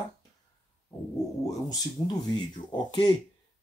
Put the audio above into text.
Um segundo vídeo, ok?